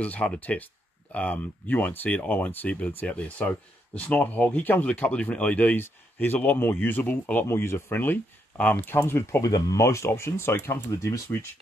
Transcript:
It's hard to test. You won't see it, I won't see it, but it's out there. So the SniperHog, he comes with a couple of different LEDs. He's a lot more usable, a lot more user-friendly. Comes with probably the most options. So it comes with a dimmer switch.